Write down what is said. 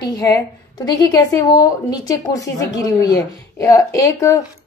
है। तो देखिए कैसे वो नीचे कुर्सी से गिरी हुई है। एक।